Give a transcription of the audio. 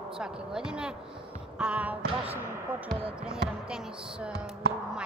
svake godine, a baš sam počeo da treniram tenis u maju.